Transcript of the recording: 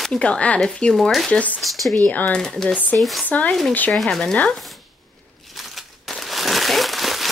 I think I'll add a few more just to be on the safe side. Make sure I have enough. Okay.